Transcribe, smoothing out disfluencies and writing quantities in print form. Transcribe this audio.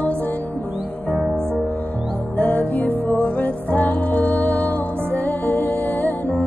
Years. I'll love you for 1,000.